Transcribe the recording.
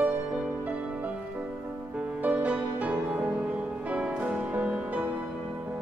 (no speech)